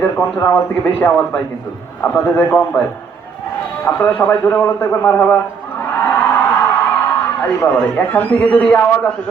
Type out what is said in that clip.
কণ্ঠের আওয়াজ থেকে বেশি আওয়াজ পাই, কিন্তু আপনাদের কম পাই। আপনারা সবাই জোরে বলেন তো একবার মারহাবা। আরে বাবারে, এখান থেকে যদি আওয়াজ আসে।